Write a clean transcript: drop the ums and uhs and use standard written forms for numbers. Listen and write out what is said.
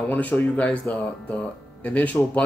I want to show you guys the initial